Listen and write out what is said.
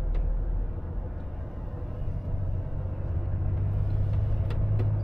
(no speech)